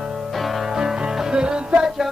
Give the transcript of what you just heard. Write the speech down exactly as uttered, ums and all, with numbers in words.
Sırrı.